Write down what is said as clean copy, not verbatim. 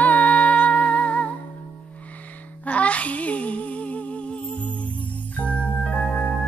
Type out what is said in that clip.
Akhir.